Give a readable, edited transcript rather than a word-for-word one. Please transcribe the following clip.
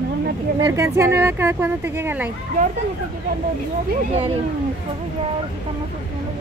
Mercancía nueva, ¿cada cuándo te llega, Lai? Ya ahorita me está llegando diario. Diario. Ya mi esposo ya ahora sí estamos surtiendo.